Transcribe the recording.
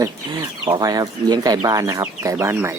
ขออภัยครับเลี้ยงไก่บ้านนะครับ ไก่บ้านใหม่